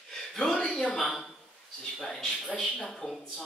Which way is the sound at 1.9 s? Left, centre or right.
Centre.